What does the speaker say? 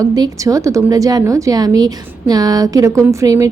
দেখছো তো তোমরা জানো যে আমি কীরকম ফ্রেমের।